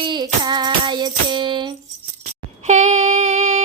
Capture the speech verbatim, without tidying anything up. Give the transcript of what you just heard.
ખાય છે. હે.